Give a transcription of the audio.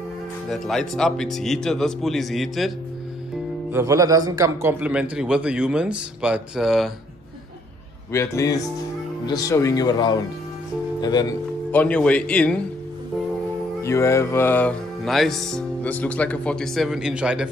That lights up, it's heated, this pool is heated. The villa doesn't come complimentary with the humans, but we at least, I'm just showing you around. And then on your way in, you have a nice, this looks like a 47-inch high.